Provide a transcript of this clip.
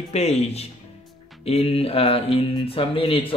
Page in some minutes.